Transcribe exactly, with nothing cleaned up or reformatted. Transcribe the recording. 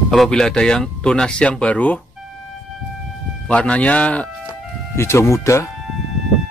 Apabila ada yang tunas yang baru, warnanya hijau muda.